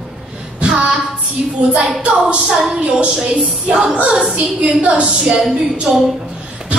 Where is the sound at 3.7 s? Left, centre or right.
Right.